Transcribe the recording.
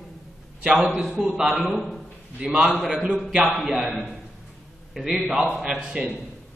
चाहो तो इसको उतार लो, दिमाग में रख लो क्या किया है हमने। Rate of exchange.